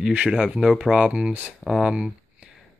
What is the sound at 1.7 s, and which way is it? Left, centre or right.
Speech, centre.